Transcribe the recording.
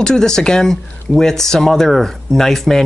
We'll do this again with some other knife